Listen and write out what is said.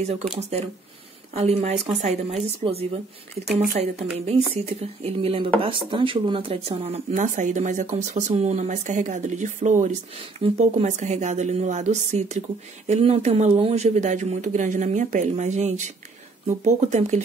É o que eu considero ali mais com a saída mais explosiva. Ele tem uma saída também bem cítrica, ele me lembra bastante o Luna tradicional na saída, mas é como se fosse um Luna mais carregado ali de flores, um pouco mais carregado ali no lado cítrico. Ele não tem uma longevidade muito grande na minha pele, mas, gente, no pouco tempo que ele